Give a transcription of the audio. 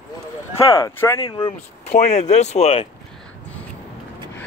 Huh, training room's pointed this way.